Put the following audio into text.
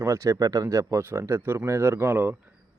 చేపట్టారని చెప్పవచ్చు. అంటే తూర్పు నియోజకవర్గంలో.